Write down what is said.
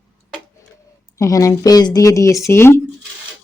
এখানে আমি পেস্ট দিয়ে দিয়েছি।